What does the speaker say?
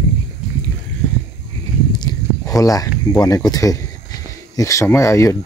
खोला बनेको थियो एक समय। यो।